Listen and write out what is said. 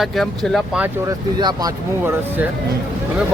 આ કેમ્પ છેલ્લા 5 વર્ષથી છે, આ પાંચમું વર્ષ છે. અમે.